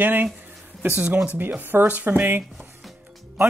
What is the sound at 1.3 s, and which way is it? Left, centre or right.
Speech, right.